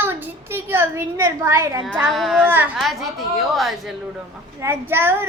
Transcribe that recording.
હું જીતી ગયો, વિનર ભાઈ, રાજા. આ જીતી ગયો આજે લુડોમાં. રાજા.